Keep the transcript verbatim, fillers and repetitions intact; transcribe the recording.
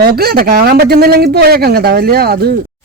നോക്ക് കേട്ടാ, കാണാൻ പറ്റുന്നില്ലെങ്കിൽ പോയേക്കാം കേട്ടാ. വലിയ അത്.